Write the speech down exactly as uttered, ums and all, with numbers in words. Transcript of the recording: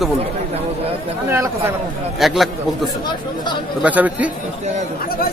বললো এক লাখ বলতেছে। তো বেচা বিক্রি?